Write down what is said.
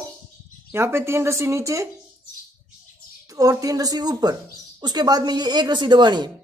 यहाँ पे 3 रस्सी नीचे और 3 रस्सी ऊपर, उसके बाद में ये एक रस्सी दबानी है।